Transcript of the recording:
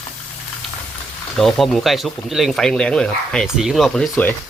เดี๋ยวพอหมูใกล้สุกผมจะเร่งไฟแรงๆหน่อยครับให้สีข้างนอกมันให้สวย